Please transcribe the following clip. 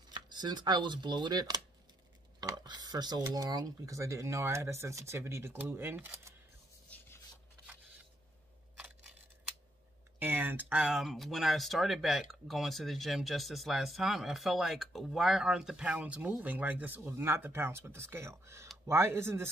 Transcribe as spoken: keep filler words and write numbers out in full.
Since I was bloated uh, for so long because I didn't know I had a sensitivity to gluten. And um, when I started back going to the gym just this last time, I felt like, why aren't the pounds moving? Like this, well, not the pounds, but the scale. Why isn't the